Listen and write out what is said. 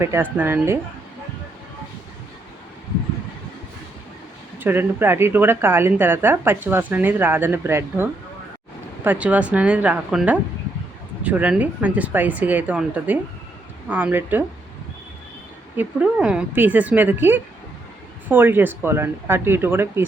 పెట్టేస్తున్నానండి. చూడండి, ఇప్పుడు అటు ఇటు కూడా కాలిన తర్వాత పచ్చివాసన అనేది రాదండి. బ్రెడ్ పచ్చివాసన అనేది రాకుండా చూడండి మంచి స్పైసీగా అయితే ఉంటుంది ఆమ్లెట్. ఇప్పుడు పీసెస్ మీదకి ఫోల్డ్ చేసుకోవాలండి. అటు ఇటు కూడా పీస్.